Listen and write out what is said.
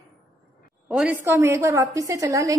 और इसको हम एक बार वापस से चला लेंगे।